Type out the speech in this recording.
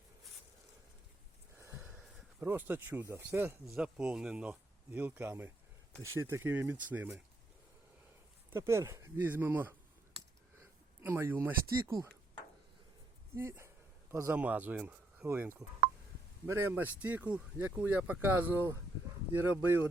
Просто чудо, все заповнено гілками, та ще й такими міцними. Тепер візьмемо мою мастику і позамазуємо хвилинку. Беремо мастику, яку я показував і робив.